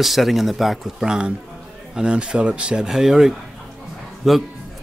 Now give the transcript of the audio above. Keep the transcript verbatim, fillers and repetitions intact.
Was sitting in the back with Brian, and then Philip said, "Hey Eric, look."